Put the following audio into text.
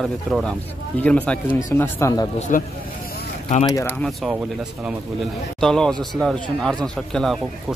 Berib turaveramiz. 28 ming so'mdan standart, do'stlar. Hammaga rahmat, sog' bo'linglar, salomat bo'linglar. Hozir sizlar uchun arzon shapkalar.